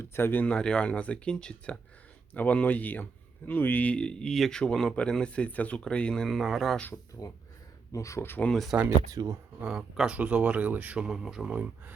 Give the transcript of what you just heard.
Ця війна реально закінчиться, воно є. Ну і якщо воно перенесеться з України на Рашу, то ну що ж, вони самі цю кашу заварили, що ми можемо їм.